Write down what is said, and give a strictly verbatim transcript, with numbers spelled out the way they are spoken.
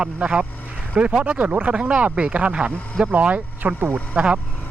นะครับ โดยเฉพาะถ้าเกิดรถคันข้างหน้าเบรกกระทันหันเรียบร้อยชนตูดนะครับ